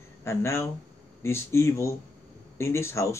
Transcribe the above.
And now this evil in this house.